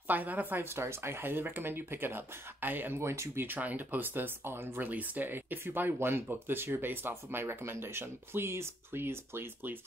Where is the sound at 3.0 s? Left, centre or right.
Right.